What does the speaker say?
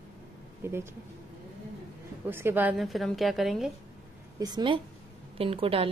ये देखिए, उसके बाद में फिर हम क्या करेंगे, इसमें पिन को डालेंगे।